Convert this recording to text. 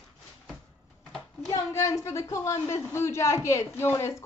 Young Guns for the Columbus Blue Jackets, Joonas.